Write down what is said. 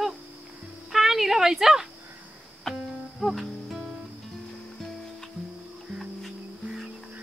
कहाँनिर रहेछ?